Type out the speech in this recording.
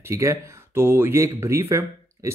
ठीक है, तो ये एक ब्रीफ है।